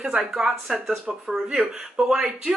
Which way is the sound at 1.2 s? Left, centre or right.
Centre.